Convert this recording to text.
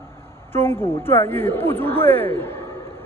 钟鼓馔玉不足贵。